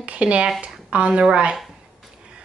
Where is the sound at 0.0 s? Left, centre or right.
Right.